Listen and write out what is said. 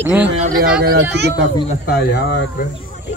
Me había fijado que la chiquita fila está allá, creo.